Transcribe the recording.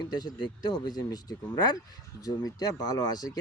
কিন্তু এসে দেখতে হবে যে মিষ্টি কুমড়ার জমিটা ভালো আছে।